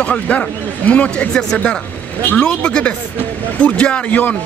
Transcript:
Doxal dara, munoo ci exercer dara. Loo bëgg a def pour jaar yoon.